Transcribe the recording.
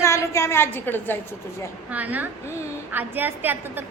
आलो की आम्ही आजीकडेच जायचो तुझ्या. हा ना, आजी असते आता तर.